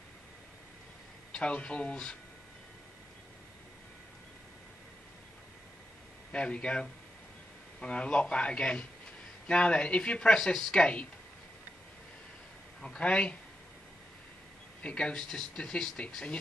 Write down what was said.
Totals. There we go. I'm going to lock that again. Now then, if you press escape, okay, it goes to statistics, and you